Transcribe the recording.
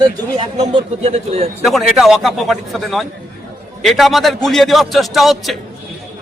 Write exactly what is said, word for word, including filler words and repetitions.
জমি এক নম্বর খতিয়ানে চলে যাচ্ছে। দেখুন, এটা ওয়াকফ প্রপার্টির সাথে নয়, এটা আমাদের গুলিয়ে দেওয়ার চেষ্টা হচ্ছে।